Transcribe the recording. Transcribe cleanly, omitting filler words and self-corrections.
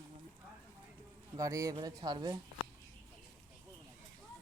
গাড়ি এবারে ছাড়বে।